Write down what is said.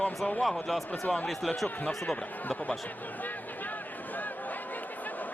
Вам за увагу. Для вас працював Андрій Стлярчук. На все добре. До побачення.